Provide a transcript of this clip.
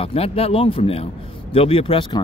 Not that long from now, there'll be a press conference.